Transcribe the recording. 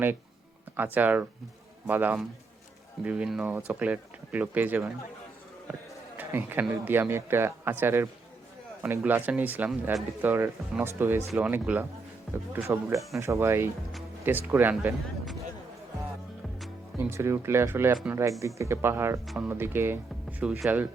অনেক আচার, বাদাম, বিভিন্ন চকলেট এগুলো পেয়ে যাবেন। এখানে দিয়ে আমি একটা আচারের অনেকগুলো আচার নিয়েছিলাম, যার ভিতর নষ্ট হয়েছিল অনেকগুলা। একটু সবাই টেস্ট করে আনবেন। হিমছড়ি উঠলে আসলে আপনারা একদিক থেকে পাহাড়, অন্যদিকে সুবিশাল।